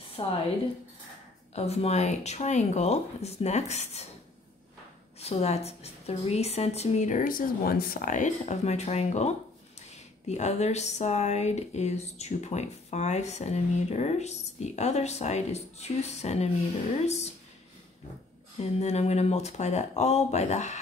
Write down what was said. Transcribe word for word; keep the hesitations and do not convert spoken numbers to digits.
Side of my triangle is next. So that's three centimeters is one side of my triangle. The other side is two point five centimeters. The other side is two centimeters. And then I'm gonna multiply that all by the